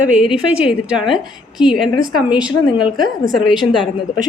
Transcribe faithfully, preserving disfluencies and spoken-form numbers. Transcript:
Verify ചെയ്തിട്ടാണ് KEAM entrance commissioner നിങ്ങൾക്ക് reservation തരുന്നത്. പക്ഷേ.